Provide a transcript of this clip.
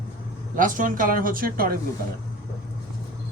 Last one colour হচ্ছে টরে blue colour.